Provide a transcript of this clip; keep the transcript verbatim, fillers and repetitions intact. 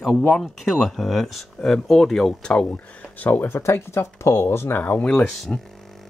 A one kilohertz um, audio tone. So if I take it off pause now and we listen.